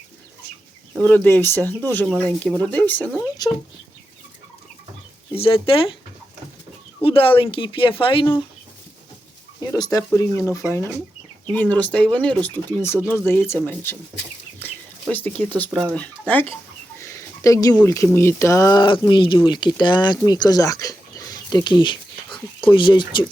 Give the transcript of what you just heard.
Вродився. Дуже маленьким родився, ну нічого. Зате удаленький, п'є файно і росте порівняно файно. Ну, він росте і вони ростуть, він все одно здається меншим. Ось такі то справи. Так? Так, дівульки мої, так, мої дівульки, так, мій козак. Такий козячок.